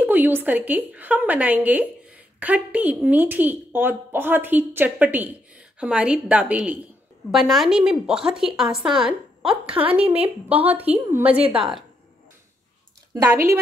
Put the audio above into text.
को यूज़ करके हम बनाएंगे खट्टी मीठी और बहुत ही चटपटी हमारी दाबेली। बनाने में बहुत ही आसान और खाने में बहुत ही मज़ेदार दाबेली।